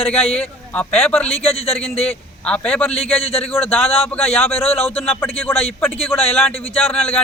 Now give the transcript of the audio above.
జరిగాయి. ఆ paper leakage జరిగింది. ఆ పేపర్ లీకేజీ జరిగి కూడా దాదాపుగా 50 రోజులు అవుతున్నప్పటికీ కూడా ఇప్పటికీ కూడా ఎలాంటి విచారణలు కానీ.